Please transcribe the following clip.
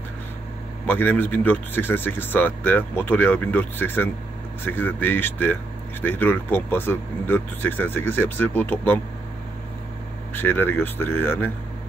Makinemiz 1488 saatte, motor yağı 1488'de değişti. İşte hidrolik pompası 1488, hepsi bu toplam şeyleri gösteriyor yani.